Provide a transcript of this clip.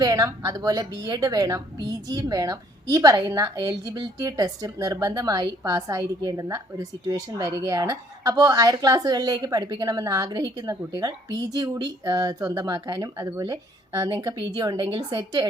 വേണം, അതുപോലെ BEd വേണം, PGയും വേണം. ഈ പറയുന്ന എലിജിബിലിറ്റി ടെസ്റ്റും നിർബന്ധമായി പാസ്സായിരിക്കേണ്ടുന്ന ഒരു സിറ്റുവേഷൻ വരികയാണ്. അപ്പോൾ ഹയർ ക്ലാസ്സുകളിലേക്ക് പഠിപ്പിക്കണമെന്ന് ആഗ്രഹിക്കുന്ന കുട്ടികൾ PG കൂടി സ്വന്തമാക്കാനും അതുപോലെ നിങ്ങൾക്ക് PG ഉണ്ടെങ്കിൽ സെറ്റ്.